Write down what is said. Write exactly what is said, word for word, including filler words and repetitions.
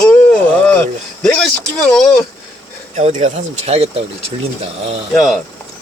아, 내가 시키면 어. 야, 어디 가서 한숨 자야겠다. 우리 졸린다. 야.